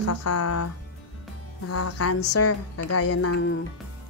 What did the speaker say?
Nakaka-cancer, kagaya ng